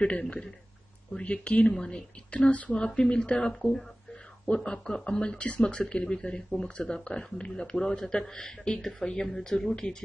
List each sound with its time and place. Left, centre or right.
1.1 s speech: left; by 9.8 s centre
9.8 s speech: left